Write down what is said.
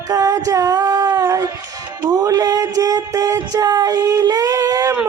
যায়, ভুলে যেতে চাইলে।